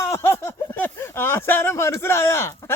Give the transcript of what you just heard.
ആശാനം മനസ്സിലായ?